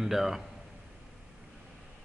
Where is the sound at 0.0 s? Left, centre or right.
Centre.